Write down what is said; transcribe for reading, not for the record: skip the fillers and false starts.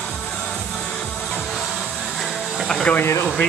And go in your little V.